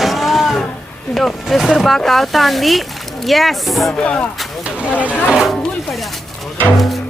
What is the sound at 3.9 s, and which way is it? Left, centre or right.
Speech, left.